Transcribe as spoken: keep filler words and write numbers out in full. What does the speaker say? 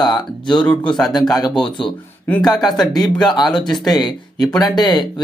జో రూట్కు సాధ్యం కాకపోవచ్చు. ఇంకా కాస్త డీప్గా ఆలోచిస్తే ఇప్పుడంటే.